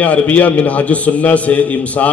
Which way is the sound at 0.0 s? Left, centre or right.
Left.